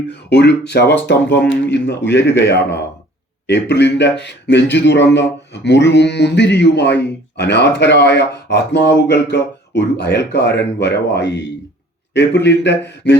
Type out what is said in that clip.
ഒരു ശവസ്തംഭം ഇന്ന് ഉയരുകയാണ്. ഏപ്രിലിന്റെ നെഞ്ചു തുറന്ന മുറിവും മുന്തിരിയുമായി അനാഥരായ ആത്മാവുകൾക്ക് ഒരു അയൽക്കാരൻ വരവായി. ഏപ്രിലിന്റെ